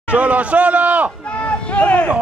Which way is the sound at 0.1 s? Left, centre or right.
Right.